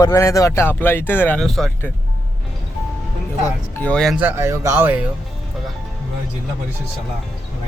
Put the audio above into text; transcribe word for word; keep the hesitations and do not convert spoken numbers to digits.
पडला नाही तर वाटतं आपला इथेच राहणंच वाटतं. ह्यो बघ, ह्यो यांचा ह्यो गाव आहे ह्यो बघा. जिल्हा परिषद शाळा.